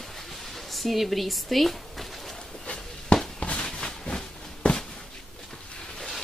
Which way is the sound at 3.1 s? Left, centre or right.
Left.